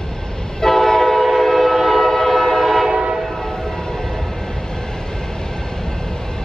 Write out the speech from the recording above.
(no speech)